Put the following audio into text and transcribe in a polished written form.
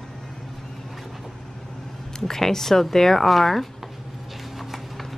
Okay, so there are